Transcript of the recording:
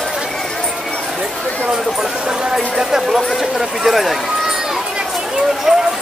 देखते चलो, नहीं तो बढ़ते चल जाएगा, ये जाता है ब्लॉक के चक्कर में पीछे रह जाएंगे।